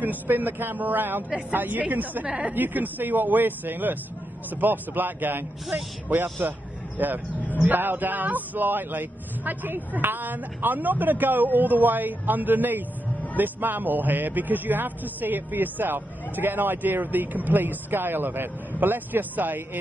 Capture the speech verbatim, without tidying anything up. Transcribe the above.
Can spin the camera around. Uh, you can see, you can see what we're seeing. Look, it's the boss, the Black Gang. We have to yeah, bow down slightly. Hi, Chief. And I'm not going to go all the way underneath this mammal here because you have to see it for yourself to get an idea of the complete scale of it. But let's just say